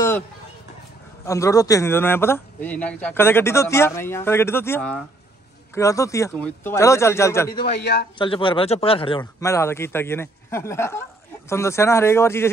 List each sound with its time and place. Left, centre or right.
1.2 s speech: centre
7.8 s a man's voice: left
8.2 s speech: centre